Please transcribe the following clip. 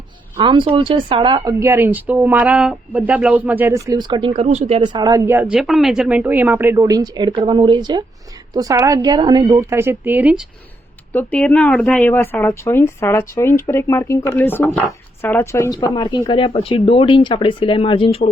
Arms hall છે 11.5 inch. તો મારા બધા બ્લાઉઝમાં જ્યારે સ્લીવ્સ કટિંગ કરું છું ત્યારે 11.5 જે પણ મેજરમેન્ટ હોય એમાં આપણે 1.5 ઇંચ એડ કરવાનું રહે છે. તો 11.5 અને 1.5 થાય છે 13 ઇંચ. તો 13ના અડધા એવા 6.5 ઇંચ. 6.5 ઇંચ પર એક માર્કિંગ કરી લઈશું. 6.5 ઇંચ પર માર્કિંગ કર્યા પછી 1.5 ઇંચ આપણે સિલાઈ માર્જિન છોડવાનું.